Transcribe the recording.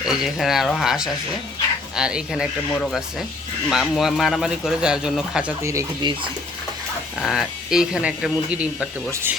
এই যে এখানে আরও হাঁস আছে, আর এখানে একটা মোরগ আছে, মারামারি করে যার জন্য খাঁচাতেই রেখে দিয়েছি। আর এইখানে একটা মুরগি ডিম পাড়তে বসছে।